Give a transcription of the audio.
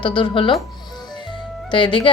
দূর হলো। তো এদিকে।